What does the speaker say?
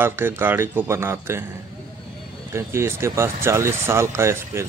के गाड़ी को बनाते हैं, क्योंकि इसके पास 40 साल का एक्सपीरियंस।